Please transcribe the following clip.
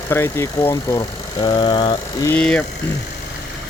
Третій контур. І